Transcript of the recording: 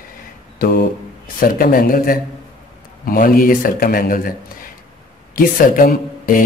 तो सरकम एंगल्स हैं, मान लीजिए ये सरकम एंगल्स हैं, किस सरकम।